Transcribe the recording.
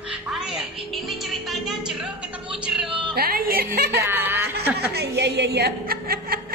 Hai, ini ceritanya jeruk ketemu jeruk. Ah, iya. Iya. Iya.